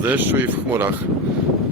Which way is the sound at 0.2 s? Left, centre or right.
Right.